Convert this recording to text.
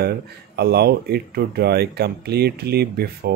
Allow it to dry completely before.